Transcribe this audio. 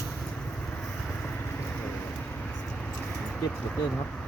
โอ้โห เจ็บเหลือเกินครับ